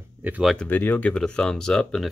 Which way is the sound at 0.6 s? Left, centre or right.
Left.